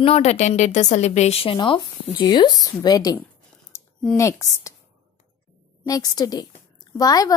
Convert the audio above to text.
Not attended the celebration of Jiyu's wedding. Next day. Why